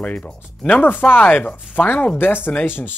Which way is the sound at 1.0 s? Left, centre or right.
Left.